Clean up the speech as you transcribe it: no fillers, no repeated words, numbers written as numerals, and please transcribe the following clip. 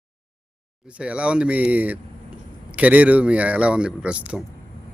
Sir, ఎలా ఉంది మీ career? మీ ఎలా ఉంది ఇప్పుడు ప్రస్తుతం?